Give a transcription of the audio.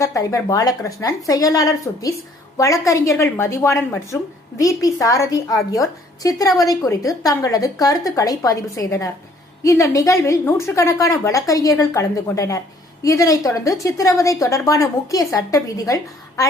தலைவர் பாலகிருஷ்ணன், செயலாளர் சுதீஷ், வழக்கறிஞர்கள் மதிவாணன் மற்றும் VP சாரதி ஆகியோர் சித்திரவதை குறித்து தங்களது கருத்துக்களை பதிவு செய்தனர். இந்த நிகழ்வில் நூற்றுக்கணக்கான வழக்கறிஞர்கள் கலந்து கொண்டனர். இதனைத் தொடர்ந்து சித்திரவதை தொடர்பான முக்கிய சட்ட விதிகள்,